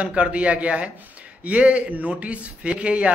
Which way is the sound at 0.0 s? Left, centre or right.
Right.